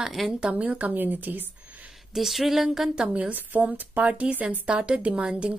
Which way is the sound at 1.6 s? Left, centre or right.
Right.